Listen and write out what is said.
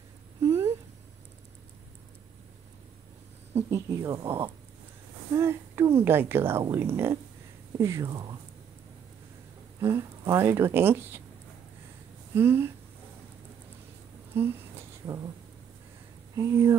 Hm? Ja. Du und dein Graul, ne? Ja. Hm? Halt, du hängst. Hm? Hm? So. Ja.